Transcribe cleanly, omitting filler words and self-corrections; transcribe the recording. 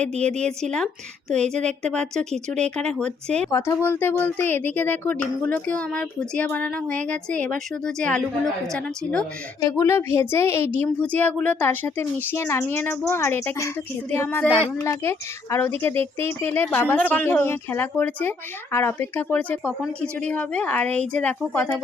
দিয়ে দিয়েছিলাম। তো এই যে দেখতে পাচ্ছ খিচুড়ি এখানে হচ্ছে। কথা বলতে বলতে এদিকে দেখো ডিমগুলোকেও আমার ভুজিয়া বানানো হয়ে গেছে। এবার শুধু যে আলুগুলো কুচানো ছিল এগুলো ভেজে এই ডিম ভুজিয়াগুলো তার সাথে মিশিয়ে নামিয়ে নেবো। আর এটা কিন্তু খেতে আমার দারুণ লাগে। আর ওদিকে দেখতেই পেলে বাবা শ্রীকে নিয়ে খেলা করছে আর অপেক্ষা করছে কখন খিচুড়ি হবে। আর এই যে দেখো কথা।